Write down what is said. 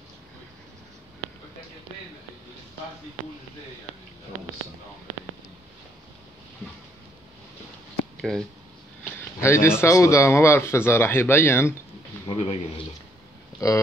Okay، هيدي سودا، ما بعرف إذا راح يبين. ما بيبين هذا.